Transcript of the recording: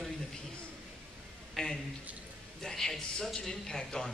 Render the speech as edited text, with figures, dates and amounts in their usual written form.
The piece. And that had such an impact on